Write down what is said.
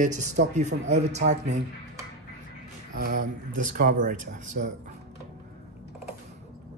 To stop you from over tightening this carburetor. So.